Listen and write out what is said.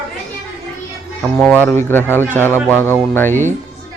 అమ్మవారి విగ్రహాలు చాలా బాగా ఉన్నాయి.